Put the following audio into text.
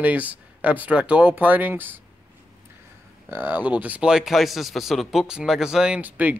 These abstract oil paintings, little display cases for sort of books and magazines, big